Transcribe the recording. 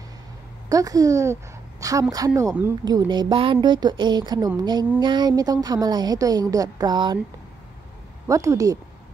ก็คือทำขนมอยู่ในบ้านด้วยตัวเองขนมง่ายๆ ไม่ต้องทำอะไรให้ตัวเองเดือดร้อน วัตถุดิบ